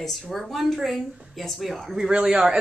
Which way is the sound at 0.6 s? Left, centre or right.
Centre.